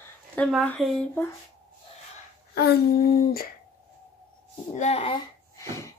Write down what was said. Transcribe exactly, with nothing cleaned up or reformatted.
Then my Hoover. And there.